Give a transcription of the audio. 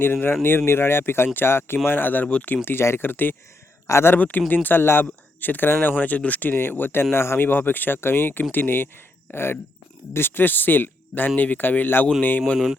निरनिराळ्या पिकांच्या किमान आधारभूत किमती जाहीर करते. आधारभूत किमतींचा लाभ शेतकऱ्यांना होण्याच्या दृष्टीने व त्यांना हमीभावापेक्षा कमी किमतीने डिस्ट्रेस सेल धान्य विकावे लागू नये म्हणून.